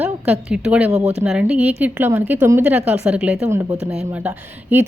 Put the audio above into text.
ఒక కిట్ కూడా ఇవ్వబోతున్నారండి. ఈ కిట్లో మనకి 9 రకాల సరుకులు అయితే ఉండబోతున్నాయి అనమాట. ఈ